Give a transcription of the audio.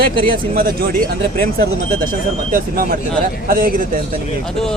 ಕರಿಯ ಸಿನಿಮಾದ ಜೋಡಿ ಅಂದ್ರೆ ಪ್ರೇಮ್ ಸರ್ದು ಮತ್ತೆ ದರ್ಶನ್ ಸರ್ ಮತ್ತೆ ಸಿನಿಮಾ ಮಾಡ್ತಿದ್ದಾರೆ, ಅದು ಹೇಗಿರುತ್ತೆ ಅಂತ ನಿಮಗೆ? ಅದು.